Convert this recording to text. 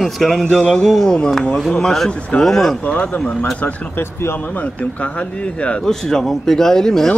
Os caras me deu logo, mano, logo me machucou, mano. É foda, mano. Mas sorte que não fez pior, mas, mano, tem um carro ali, viado. Oxe, já vamos pegar ele mesmo.